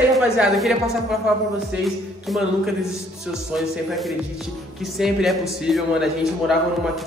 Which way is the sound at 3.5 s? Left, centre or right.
Centre.